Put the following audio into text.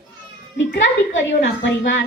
દીકરા દીકરીઓના પરિવાર.